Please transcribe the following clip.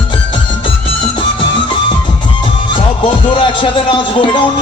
সব বন্ধুরা একসাথে নাচবো, এটা।